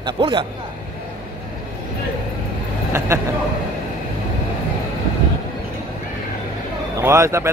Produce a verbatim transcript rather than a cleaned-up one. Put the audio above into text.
La pulga. ¿Cómo va esta pelea?